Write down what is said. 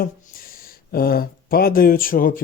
падаючого.